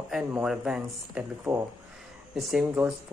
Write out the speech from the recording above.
and more advanced than before. The same goes